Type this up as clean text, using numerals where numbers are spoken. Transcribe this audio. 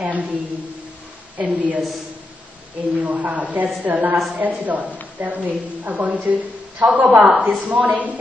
Envy, envious in your heart. That's the last antidote that we are going to talk about this morning.